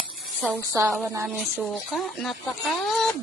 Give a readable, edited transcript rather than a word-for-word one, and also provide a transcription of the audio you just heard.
Sausawan namin suka. Napaka.